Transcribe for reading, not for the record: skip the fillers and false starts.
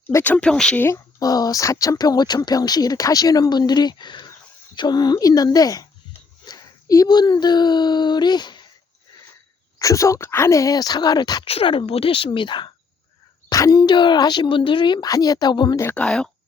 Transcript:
몇천 평씩, 뭐 4,000평, 5,000평씩 이렇게 하시는 분들이 좀 있는데, 이분들이 추석 안에 사과를 다 출하를 못했습니다. 반절하신 분들이 많이 했다고 보면 될까요?